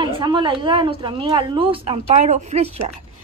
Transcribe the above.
Analizamos la ayuda de nuestra amiga Luz Amparo Frischer.